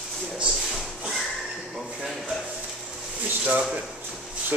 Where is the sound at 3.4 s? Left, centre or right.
Right.